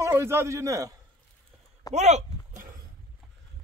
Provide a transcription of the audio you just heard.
برو، ایزا دیگه نه. برو.